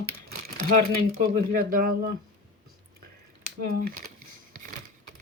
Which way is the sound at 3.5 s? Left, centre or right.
Right.